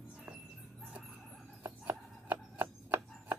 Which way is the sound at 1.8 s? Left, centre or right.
Right.